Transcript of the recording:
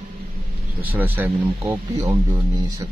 Su selesai minum kopi, Om Joni.